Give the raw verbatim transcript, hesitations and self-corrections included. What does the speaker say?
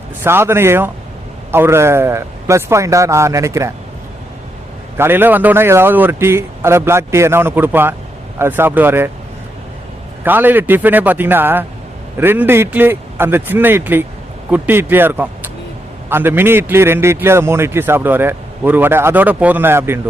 சாதனையையும் அவரோட ப்ளஸ் பாயிண்டாக நான் நினைக்கிறேன். காலையில் வந்தோடனே ஏதாவது ஒரு டீ, அதாவது பிளாக் டீ என்ன ஒன்று கொடுப்பேன், அது சாப்பிடுவார். காலையில் டிஃபனே பார்த்தீங்கன்னா ரெண்டு இட்லி, அந்த சின்ன இட்லி, குட்டி இட்லியாக இருக்கும். அந்த மினி இட்லி ரெண்டு இட்லி, அதை மூணு இட்லி சாப்பிடுவார். ஒரு வடை, அதோட போதுண்ணே அப்படின்ட்டு.